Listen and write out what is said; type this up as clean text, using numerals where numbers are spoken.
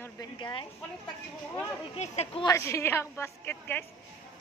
Norben, guys. Uy, guys, nagkuha siya ang basket, guys.